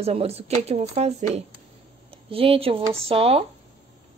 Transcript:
Meus amores, o que é que eu vou fazer? Gente, eu vou só